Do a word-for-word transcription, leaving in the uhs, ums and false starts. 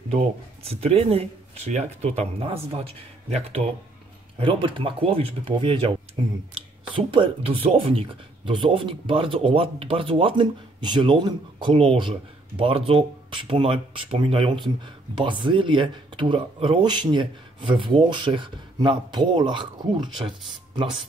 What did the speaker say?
Do cytryny, czy jak to tam nazwać, jak to Robert Makłowicz by powiedział. Super dozownik, dozownik bardzo o ład, bardzo ładnym zielonym kolorze, bardzo przypomina, przypominającym bazylię, która rośnie we Włoszech na polach, kurczę, na.